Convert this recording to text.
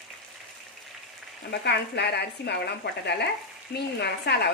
நம்ம கார்ன்ஃப்ளவர் அரிசி மாவெல்லாம் போட்டதால் மீன் மசாலா.